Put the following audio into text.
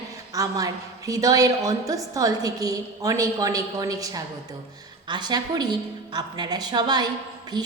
আমার হৃদয়ের অন্তঃস্থল থেকে অনেক অনেক অনেক স্বাগত। আশা করি আপনারা সবাই।